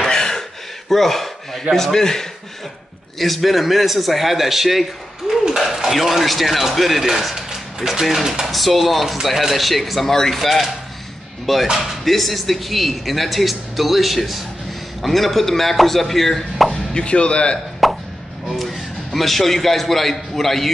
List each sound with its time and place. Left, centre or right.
0.0 s a sound: centre
0.4 s speech: centre
3.2 s speech: centre
5.9 s speech: centre
8.5 s speech: centre
16.9 s chop: left
17.8 s plop: centre
18.5 s speech: centre